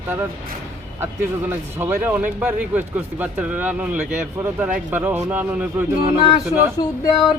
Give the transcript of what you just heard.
তারা আত্মীয় স্বজন আছে, সবাই অনেকবার রিকোয়েস্ট করছি বাচ্চারা আনন্দ লেগে, এরপরও তারা একবারও আনন্দের প্রয়োজন মনে করছে না। ওষুধ দেওয়ার।